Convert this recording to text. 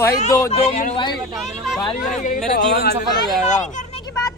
भाई दो मिनट भाई, मेरा जीवन सफल हो जाएगा। करने की बात।